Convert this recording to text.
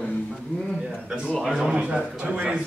Yeah. That's Two ways.